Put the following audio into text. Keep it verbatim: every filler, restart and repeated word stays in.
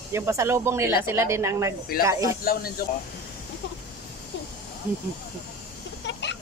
Yung pasalubong nila, sila din ang Pila ko nagkain. kadlaw ninyo.